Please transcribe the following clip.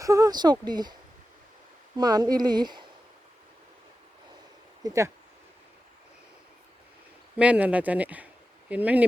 โชคดีหมานอีหลี นี่จ้ะ แม่นนั่นแหละจ้ะเนี่ย เห็นไหมนี่